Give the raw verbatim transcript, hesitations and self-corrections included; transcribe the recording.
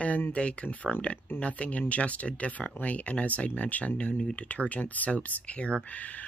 And they confirmed it. Nothing ingested differently. And as I mentioned, no new detergent, soaps, hair.